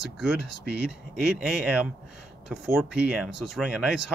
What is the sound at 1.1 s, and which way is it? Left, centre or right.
Speech, centre.